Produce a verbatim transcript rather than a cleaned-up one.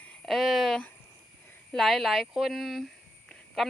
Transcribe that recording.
เออ หลายหลายคน กำ